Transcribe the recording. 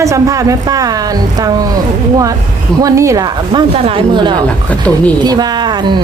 สัมภาษณ์แม่ป้าตั้งงวดนี้ล่ะ มาแต่หลายมื้อแล้ว นั่นล่ะก็ตัวนี้ ที่ว่าอัน